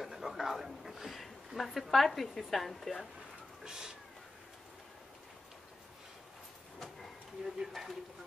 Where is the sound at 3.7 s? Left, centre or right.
Centre.